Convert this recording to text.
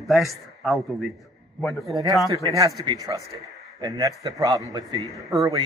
Best out of it. Wonderful. And it has to be trusted. And that's the problem with the early